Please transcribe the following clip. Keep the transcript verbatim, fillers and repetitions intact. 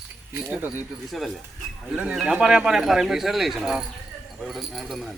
ഞാൻ പറയാം പറയാം പറയാം. ഈ സൈഡല്ലേ? അപ്പോൾ ഇവിടെ ഞാൻ ഇവിടെ.